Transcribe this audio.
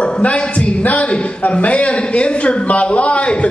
1990, a man entered my life.